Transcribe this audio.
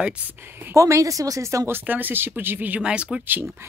Comenta se vocês estão gostando desse tipo de vídeo mais curtinho.